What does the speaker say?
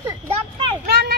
Doctor, मैं।